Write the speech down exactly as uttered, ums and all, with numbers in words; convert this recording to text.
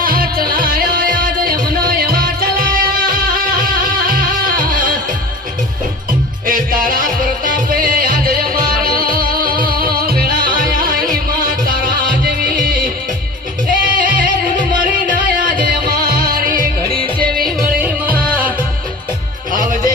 ચલાયા, આજ યમનો એવા ચલાયા. એ તારા પ્રતાપે આજ અમારા વેળા આઈ માં, તારા જેવી એ ગુણ મળી ના, આજે અમારી ઘડી જેવી વળી માં આવજે.